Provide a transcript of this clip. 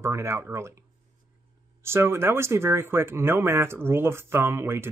Burn it out early. So that was the very quick, no math, rule of thumb way to